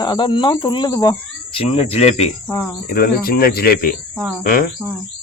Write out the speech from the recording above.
அட இன்னும் துள்ளுதுப்பா. சின்ன ஜிலேபி. இது வந்து சின்ன ஜிலேபி. ம்.